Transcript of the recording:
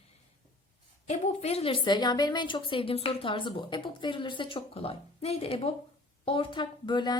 EBOB verilirse, yani benim en çok sevdiğim soru tarzı bu. EBOB verilirse çok kolay. Neydi EBOB? Ortak bölen.